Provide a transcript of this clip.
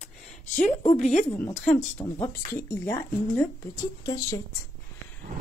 J'ai oublié de vous montrer un petit endroit puisqu'il y a une petite cachette.